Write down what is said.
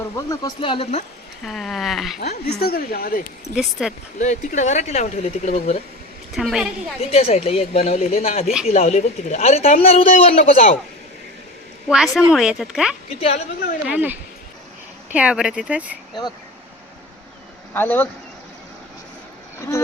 बघ ना कसले आलेत ना. हा. हा, दिसतात का त्याच्यामध्ये? दिसतात. लय तिकडे व्हरायटी लावून ठेवले तिकडे, बघ बरं. थांबाई. ते त्या साईडला एक बनवलेले ना आधी, ती लावले बघ तिकडे. अरे थांबणार, उदयवर नको जाऊ. वासामुळे येतात का? किती आले बघ ना. हा ना, ठेवा बरं तिथंच. हे बघ, आले बघ.